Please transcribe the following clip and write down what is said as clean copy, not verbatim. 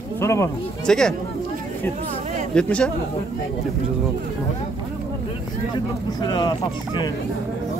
So'ramadim. Cheka? 70. 70 a? 70 so'rabdi. Satish uchun.